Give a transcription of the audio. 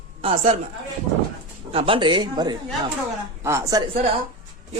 ಹಾ ಸರ್, ಹಾ ಬನ್ರಿ ಬರ್ರಿ. ಹಾ ಸರಿ ಸರ್.